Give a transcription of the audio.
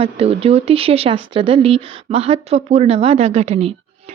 ಮತ್ತು ಜ್ಯೋತಿಷ್ಯ ಶಾಸ್ತ್ರದಲ್ಲಿ ಮಹತ್ವಪೂರ್ಣವಾದ ಘಟನೆ.